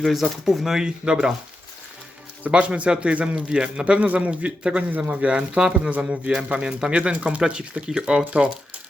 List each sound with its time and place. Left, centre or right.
0.0 s speech: centre
2.5 s speech: right